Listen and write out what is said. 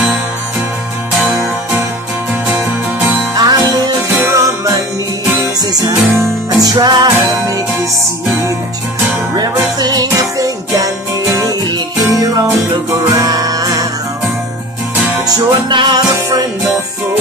I live here on my knees as I try to make you see that you're everything I think I need here on the ground. But you're neither friend nor foe.